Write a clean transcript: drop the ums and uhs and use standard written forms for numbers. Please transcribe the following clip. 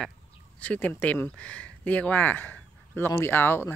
ชื่อเต็มๆ เรียกว่า ลองดีเอานะ